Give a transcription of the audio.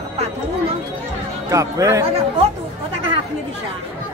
Pra turma. Café. Agora outra garrafinha de chá.